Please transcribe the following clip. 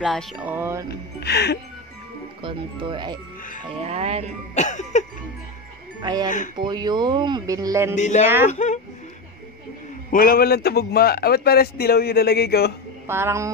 Blush on. Contour. Ay, ayan. Ayan po yung binlend niya. Wala man lang tumugma. Ba't pares dilaw yung nalagay ko? Parang